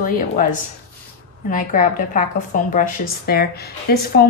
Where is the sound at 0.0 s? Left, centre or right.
Left.